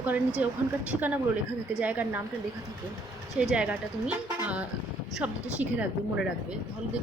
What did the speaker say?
দোকানের নিচে ওখানকার ঠিকানাগুলো লেখা থাকে, জায়গার নামটা লেখা থাকে, সেই জায়গাটা তুমি শব্দটা শিখে রাখবে, মনে রাখবে, তাহলে।